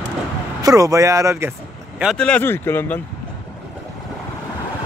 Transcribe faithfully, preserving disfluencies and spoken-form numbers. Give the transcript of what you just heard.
Próbajárat, geci. Ja, Attila, ez új különben.